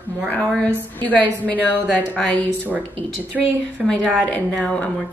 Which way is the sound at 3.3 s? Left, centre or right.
Centre.